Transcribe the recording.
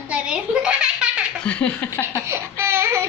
Ka rin.